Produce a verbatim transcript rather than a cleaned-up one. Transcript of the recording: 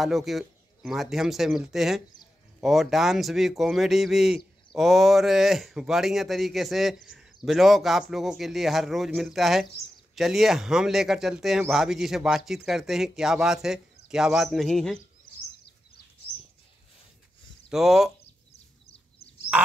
वालों के माध्यम से मिलते हैं और डांस भी, कॉमेडी भी और बढ़िया तरीके से ब्लॉग आप लोगों के लिए हर रोज़ मिलता है। चलिए हम लेकर चलते हैं, भाभी जी से बातचीत करते हैं, क्या बात है क्या बात नहीं है। तो।